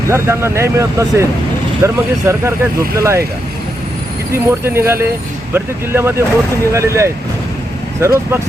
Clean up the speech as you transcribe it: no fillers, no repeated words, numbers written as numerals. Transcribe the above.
जर त्यांना न्याय मिळत नसेल तर मग हे सरकार काही झोपलेलं आहे का? किती मोर्चे निघाले, प्रत्येक जिल्ह्यामध्ये मोर्चे निघालेले आहेत. सर्वच पक्ष.